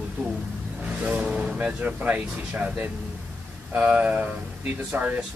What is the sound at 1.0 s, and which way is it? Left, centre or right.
Speech, centre.